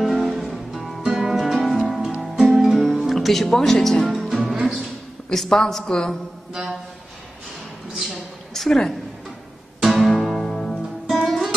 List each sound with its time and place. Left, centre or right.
0.0 s music: centre
5.3 s a woman's voice: centre
7.9 s a sound: centre
8.6 s a woman's voice: centre
9.8 s music: centre